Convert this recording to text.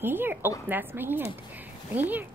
Here. Oh, that's my hand. Bring it here.